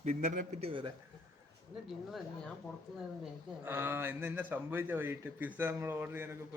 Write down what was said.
ഡിന്നറിനെ പറ്റി പറയാ. ഡിന്നർ ഞാൻ പുറത്തുനിന്നായിരുന്നു എനിക്ക്. ആ, ഇന്ന് എന്നെ സംഭവിച്ച വൈകിട്ട് പിസ്സ നമ്മൾ ഓർഡർ ചെയ്യാനൊക്കെ.